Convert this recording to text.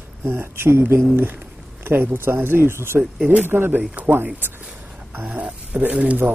Tubing, cable ties, the usual. So it is going to be quite a bit of an involved.